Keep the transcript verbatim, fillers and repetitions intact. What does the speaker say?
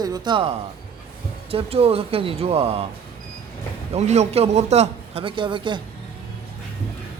좋다. 잽 줘, 석현이 좋아. 영준이 어깨가 무겁다. 가볍게 가볍게.